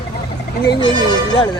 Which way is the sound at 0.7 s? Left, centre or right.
Centre.